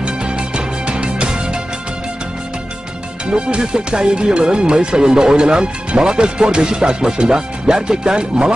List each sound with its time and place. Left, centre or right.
0.0 s music: right
3.3 s speech: right